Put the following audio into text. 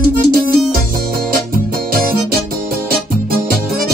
(no speech)